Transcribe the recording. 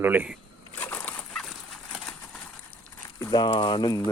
ഇതാണ്.